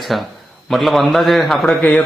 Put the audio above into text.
અચ્છા, મતલબ અંદાજે આપણે કહીએ.